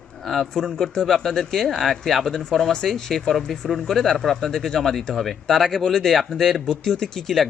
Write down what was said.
পূরণ করতে হবে আপনাদেরকে। একটি আবেদন ফর্ম আছে, সেই ফর্মটি পূরণ করে তারপর আপনাদেরকে জমা দিতে হবে। তার আগে বলে দেই আপনাদের ভর্তি হতে কী কী লাগবে।